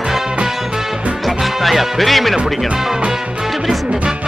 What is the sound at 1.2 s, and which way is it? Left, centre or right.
Music, centre.